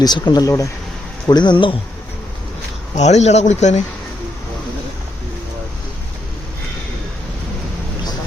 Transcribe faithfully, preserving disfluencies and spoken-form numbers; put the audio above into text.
പോലീസൊക്കെ ഉണ്ടല്ലോ ഇവിടെ. കുളി നിന്നോ? ആളില്ലടാ കുളിക്കാൻ.